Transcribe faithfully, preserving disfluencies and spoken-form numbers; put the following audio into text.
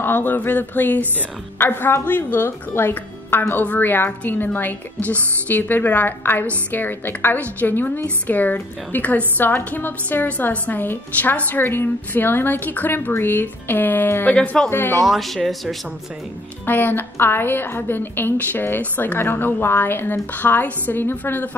All over the place. Yeah. I probably look like I'm overreacting and like just stupid, but I, I was scared. Like I was genuinely scared yeah. because Saad came upstairs last night, chest hurting, feeling like he couldn't breathe, and like I felt then, nauseous or something. And I have been anxious, like mm. I don't know why. And then Pi sitting in front of the